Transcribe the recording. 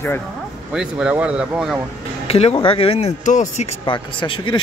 Buenísimo, la guardo, la pongo acá. Qué loco acá que venden todo six pack. O sea, yo quiero